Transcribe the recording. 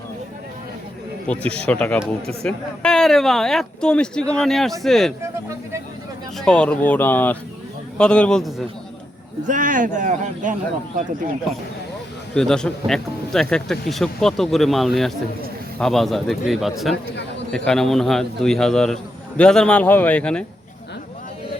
2500 টাকা বলতেছে। আরে বা, এত মিষ্টি কুমড়া নিয়ে আসছেন, সর্বনাশ। কত করে বলতেছে? প্রিয় দর্শক, এক এক একটা কৃষক কত করে মাল নিয়ে আসছে ভাবা যায়, দেখতেই পাচ্ছেন। এখানে মনে হয় 2000 মাল হবে ভাই এখানে।